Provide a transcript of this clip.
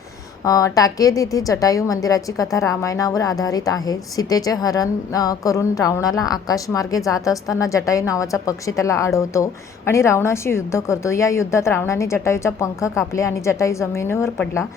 टाकेद येथील जटायू मंदिराची कथा रामायणावर आधारित आहे. सीतेचे हरण करून रावणाला आकाशमार्गे जात असताना जटायू नावाचा पक्षी त्याला अडवतो आणि रावणाशी युद्ध करतो. या युद्धात रावणाने जटायूचा पंख कापले आणि जटायू जमिनीवर पडला.